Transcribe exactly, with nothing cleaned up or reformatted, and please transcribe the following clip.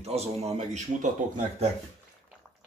Azonnal meg is mutatok nektek.